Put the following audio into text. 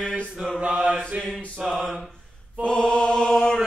The rising sun. For